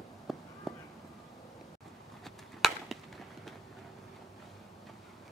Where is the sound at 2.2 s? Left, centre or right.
Centre.